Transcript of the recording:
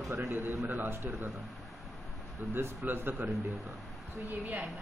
Current year, ये मेरा last year का था, तो this plus the current year का। सो ये भी आएगा।